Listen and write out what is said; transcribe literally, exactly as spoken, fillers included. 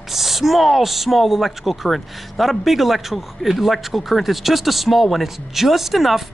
Small, small electrical current. Not a big electrical, electrical current, it's just a small one. It's just enough.